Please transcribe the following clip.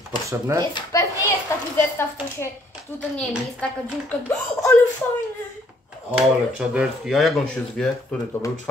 Potrzebne? Jest, pewnie jest taki zestaw, to się tutaj nie wiem, jest taka dziurka. Ale fajny! Ale czaderski. A jak on się zwie? Który to był?